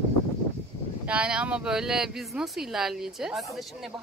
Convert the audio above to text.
Yani ama böyle biz nasıl ilerleyeceğiz? Arkadaşım ne?